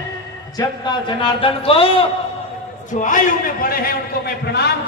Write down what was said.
जनता जनार्दन को जो आयु में बड़े हैं उनको मैं प्रणाम।